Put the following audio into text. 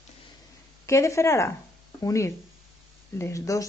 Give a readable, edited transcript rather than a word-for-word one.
Què he de fer ara? Unir les dues.